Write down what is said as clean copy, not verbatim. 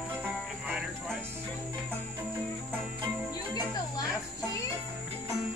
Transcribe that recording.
A minor twice. You get the last cheese?